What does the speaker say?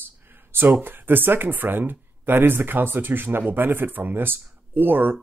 So the second friend, that is the constitution that will benefit from this, or